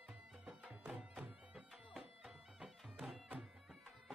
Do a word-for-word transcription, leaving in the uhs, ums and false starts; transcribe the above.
(no speech)